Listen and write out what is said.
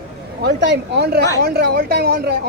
All time on रहा, on रहा, all time on रहा।